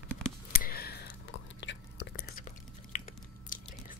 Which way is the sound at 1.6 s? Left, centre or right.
Left.